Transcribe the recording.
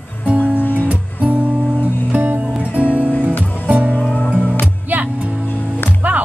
Yeah. Wow.